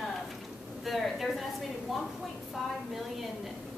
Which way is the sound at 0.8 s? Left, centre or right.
Centre.